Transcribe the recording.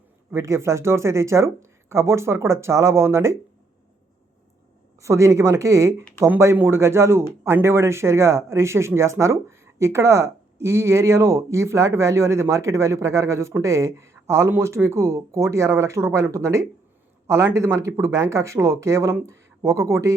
వీటికి flush doors అయితే ఇచ్చారు. కబోర్డ్స్ వర్క్ కూడా చాలా బాగుందండి. సో దీనికి మనకి 93 గజాలు అన్డివైడెడ్ షేర్గా రిజిస్ట్రేషన్ చేస్తున్నారు. ఇక్కడ ఈ ఏరియాలో ఈ ఫ్లాట్ వాల్యూ అనేది మార్కెట్ వాల్యూ ప్రకారంగా చూసుకుంటే ఆల్మోస్ట్ మీకు 1,60,00,000 రూపాయలు ఉంటుందండి. అలాంటిది మనకి ఇప్పుడు బ్యాంక్ ఆక్షన్లో కేవలం 1 కోటి.